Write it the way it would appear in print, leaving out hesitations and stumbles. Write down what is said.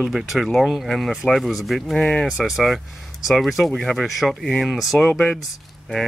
Little bit too long and the flavour was a bit so-so. So we thought we'd have a shot in the soil beds.